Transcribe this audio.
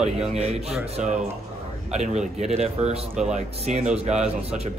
At a young age, so I didn't really get it at first, but like seeing those guys on such a